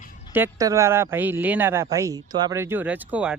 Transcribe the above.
ટ્રેક્ટરવાળા ભાઈ, લેનારા ભાઈ, તો આપણે જો રજકો.